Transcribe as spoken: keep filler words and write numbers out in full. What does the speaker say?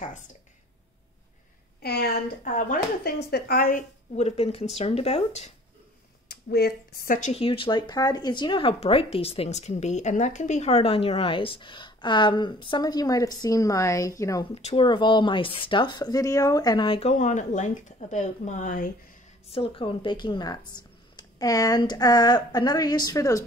Fantastic. And uh, one of the things that I would have been concerned about with such a huge light pad is, you know how bright these things can be, and that can be hard on your eyes. Um, some of you might have seen my, you know, tour of all my stuff video, and I go on at length about my silicone baking mats. And uh, another use for those